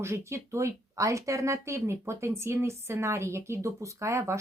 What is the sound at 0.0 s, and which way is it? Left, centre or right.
Speech, right.